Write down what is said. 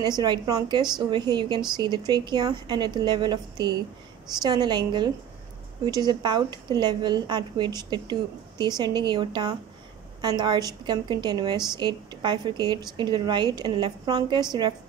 Is the right bronchus. Over here you can see the trachea, and at the level of the sternal angle, which is about the level at which the ascending aorta and the arch become continuous, it bifurcates into the right and the left bronchus. The left